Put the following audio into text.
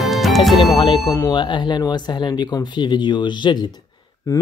السلام عليكم واهلا وسهلا بكم في فيديو جديد.